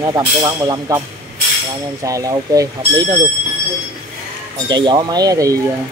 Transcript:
Nó tầm có khoảng 15 công là anh em xài là ok, hợp lý đó luôn. Còn chạy vỏ máy thì.